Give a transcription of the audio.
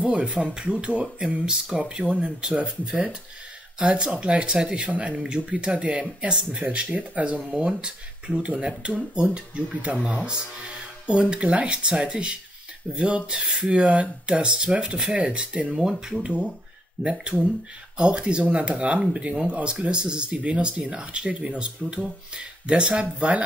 Sowohl vom Pluto im Skorpion im 12. Feld, als auch gleichzeitig von einem Jupiter, der im ersten Feld steht, also Mond, Pluto, Neptun und Jupiter, Mars. Und gleichzeitig wird für das 12. Feld, den Mond, Pluto, Neptun, auch die sogenannte Rahmenbedingung ausgelöst. Das ist die Venus, die in 8 steht, Venus, Pluto. Deshalb, weil